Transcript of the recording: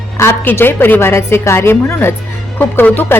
आपकी जय परिवाराचे कार्य म्हणूनच खूप कौतुक.